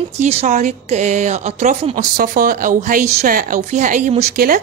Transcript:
انتي شعرك اطرافه مقصفه أو هايشه أو فيها اي مشكلة.